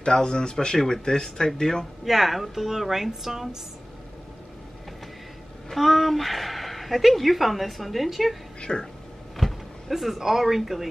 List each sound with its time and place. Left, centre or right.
0.0 s speech: left
2.0 s a woman's voice: centre
5.8 s a woman's voice: centre
8.5 s speech: left
9.4 s power windows: centre
10.2 s a woman's voice: centre